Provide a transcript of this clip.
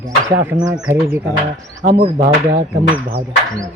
शासना खरेदी करा, अमुक भाव द्या, तमुक भाव द्या.